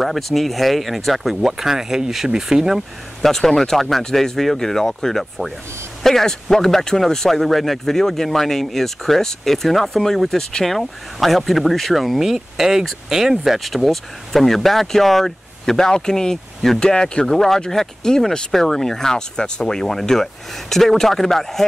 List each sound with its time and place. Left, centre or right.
0.0 s speech: centre
3.2 s speech: centre